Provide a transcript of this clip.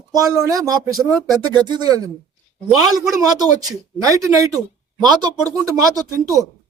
ఉప్పాడలోనే మా ఫిషర్మెన్ పెద్ద గతి. వాళ్ళు కూడా మాతో వచ్చి నైట్ నైట్ మాతో పడుకుంటూ మాతో తింటూ.